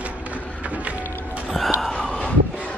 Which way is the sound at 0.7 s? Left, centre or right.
Right.